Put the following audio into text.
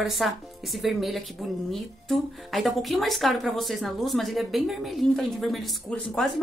Esse vermelho aqui bonito. Aí tá um pouquinho mais claro pra vocês na luz, mas ele é bem vermelhinho, tá, gente? Vermelho escuro, assim, quase.